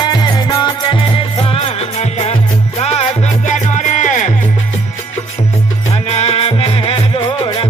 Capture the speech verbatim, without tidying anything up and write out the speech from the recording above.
के संग दास जनों रे।